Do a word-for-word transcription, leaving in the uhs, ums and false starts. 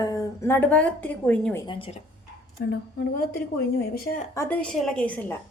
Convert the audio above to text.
നടുഭാഗത്തിരി കൊഴിഞ്ഞു പോയി, കാണിച്ചു തരാം. കണ്ടോ, നടുഭാഗത്തിരി കൊഴിഞ്ഞു പോയി. പക്ഷേ അത് വിഷയമുള്ള കേസല്ല.